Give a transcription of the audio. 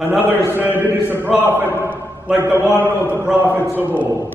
And others said, "It is a prophet like the one of the prophets of old."